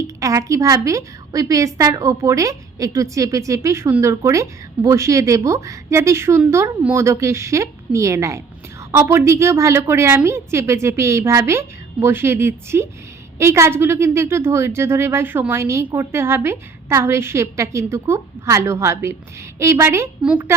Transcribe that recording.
একইভাবে ওই পেস্তার ওপরে একটু চেপে চেপে সুন্দর করে বসিয়ে দেব, যাতে সুন্দর মোদকের শেপ নিয়ে নেয়। অপর দিকেও ভালো করে আমি চেপে চেপে এইভাবে বসিয়ে দিচ্ছি। এই কাজগুলো কিন্তু একটু ধৈর্য ধরে বা সময় নিয়েই করতে হবে, তাহলে শেপটা কিন্তু খুব ভালো হবে। এইবারে মুখটা